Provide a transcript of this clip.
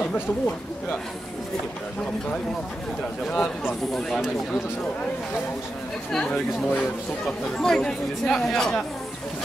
Best wel mooi. Ja. Ik heb daar zelf bij gehad. Ik daar zelf ook. Is mooi verstopt achter. Mooi. Ja.